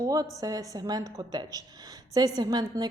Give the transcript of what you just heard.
Це сегмент котедж. Цей сегмент.